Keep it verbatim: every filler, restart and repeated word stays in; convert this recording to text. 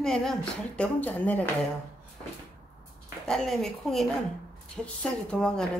애는 절대 혼자 안 내려가요. 딸내미 콩이는 잽싸게 도망가는.